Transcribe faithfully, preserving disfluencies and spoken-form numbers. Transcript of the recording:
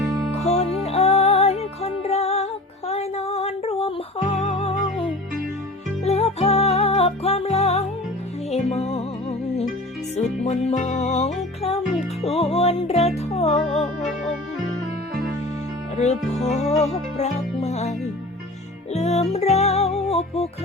คนเอ๋ยคนรักเคยนอนร่วมห้อง เหลือภาพความหลังให้มอง สุดมนมองคล่ำครวญระทม หรือพบรักใหม่ ลืมเราผู้เค